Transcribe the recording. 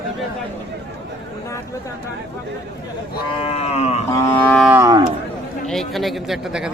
এইখানে কিন্তু একটা দেখা।